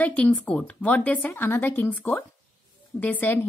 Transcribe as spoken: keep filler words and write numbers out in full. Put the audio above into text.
King's Court. What they said? Another King's Court. They said.